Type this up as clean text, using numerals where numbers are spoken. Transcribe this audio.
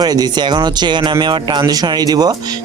করে দিচ্ছি। এখন হচ্ছে এখানে আমি আমার ট্রানজিশন দিব।